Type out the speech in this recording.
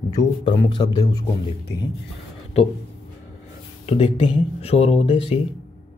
जो प्रमुख शब्द है उसको हम देखते हैं। तो देखते हैं, सौरोदय से।